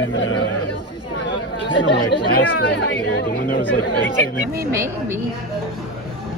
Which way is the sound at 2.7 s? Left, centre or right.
Left.